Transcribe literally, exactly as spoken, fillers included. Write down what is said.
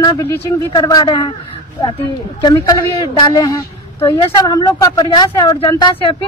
Bleaching भी करवा रहे हैं, अति केमिकल भी डाले हैं। तो ये सब हम लोग का प्रयास है और जनता से अपील।